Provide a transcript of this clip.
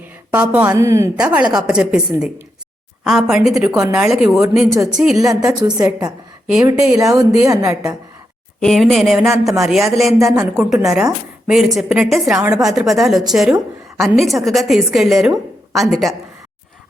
పాపం అంతా వాళ్ళకి అప్పచెప్పేసింది. ఆ పండితుడు కొన్నాళ్ళకి ఊరి నుంచి వచ్చి ఇల్లంతా చూసేట. ఏమిటే ఇలా ఉంది అన్నట్ట. ఏమి నేనేమైనా అంత మర్యాద లేందని అనుకుంటున్నారా? మీరు చెప్పినట్టే శ్రావణ భాద్రపదాలు వచ్చారు, అన్నీ చక్కగా తీసుకెళ్లారు అందిట.